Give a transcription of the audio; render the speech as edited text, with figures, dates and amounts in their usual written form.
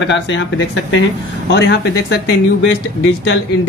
प्रकार से यहाँ पे देख सकते हैं। और यहाँ पे देख सकते हैं new best digital.